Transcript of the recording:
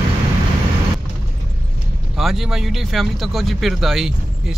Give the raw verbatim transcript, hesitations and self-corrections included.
हाँ जी, मैं YouTube family तक जी फिरदाई।